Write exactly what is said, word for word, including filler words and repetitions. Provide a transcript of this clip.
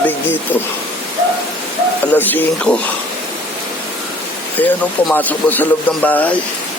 Tubig dito. Alas singko. Ayan o, pumasok na sa loob ng bahay.